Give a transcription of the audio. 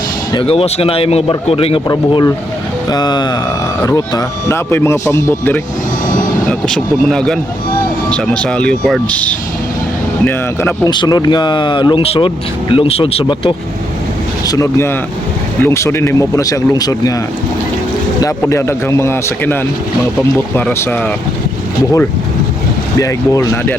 Ya gawas nga naay mga barko diri nga para Bohol ruta, naa po'y mga pambot diri. Kusog pud managan sama sa Leopards. Nya kana pong sunod nga lungsod, lungsod sa Bato. Sunod nga lungsod din mo po na siyang lungsod nga naa po diha daghang mga sakinan, mga pambot para sa Bohol. Biyaheg Bohol na diha.